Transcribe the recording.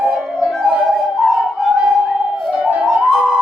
(no speech)